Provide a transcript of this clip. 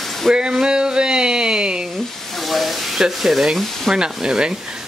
We're moving. I wish. Just kidding. We're not moving.